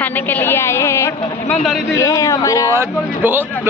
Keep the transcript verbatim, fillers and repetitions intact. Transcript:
खाने के लिए आए हैं। ये है हमारा। बहुत।